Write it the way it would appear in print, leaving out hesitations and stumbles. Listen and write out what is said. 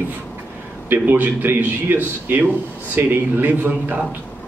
Depois de 3 dias eu serei levantado.